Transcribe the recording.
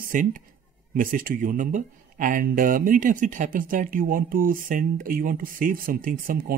Send message to your number, and many times it happens that you want to save something, some